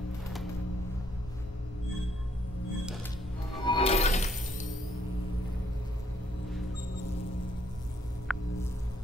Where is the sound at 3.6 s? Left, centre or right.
Centre.